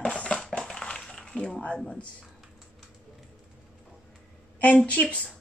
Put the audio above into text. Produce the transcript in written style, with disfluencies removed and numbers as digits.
Yung almonds. And chips.